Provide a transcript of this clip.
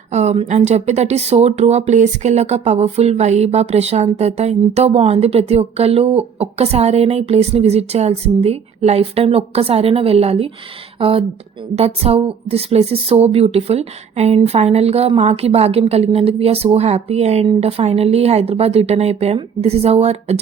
అని చెప్పి. That is so true. ఆ ప్లేస్కి వెళ్ళాక పవర్ఫుల్ వైబ్, ఆ ప్రశాంతత ఎంతో బాగుంది. ప్రతి ఒక్కళ్ళు ఒక్కసారైనా ఈ ప్లేస్ని విజిట్ చేయాల్సింది. లైఫ్ టైంలో ఒక్కసారైనా వెళ్ళాలి. That's how this place is so beautiful. And ఫైనల్గా మాకు ఈ భాగ్యం కలిగినందుకు we're so happy. And finally Hyderabad return అయిపోయాం. This is our.